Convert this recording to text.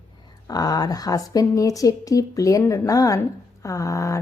আর husband নিয়েছে একটি plane নান আর।